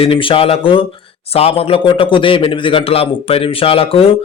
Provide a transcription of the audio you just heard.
నిమిషాలకు, సామర్లకోటకు ఉదయం 8 గంటల 30 నిమిషాలకు,